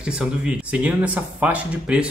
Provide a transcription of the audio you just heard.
Descrição do vídeo. Seguindo nessa faixa de preço.